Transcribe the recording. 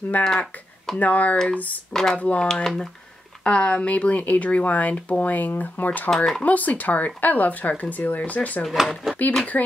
MAC, NARS, Revlon, Maybelline Age Rewind, Boi-ing, more Tarte, mostly Tarte. I love Tarte concealers, they're so good. BB cream.